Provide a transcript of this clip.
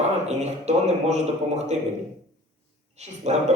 І ніхто не може допомогти мені. Вона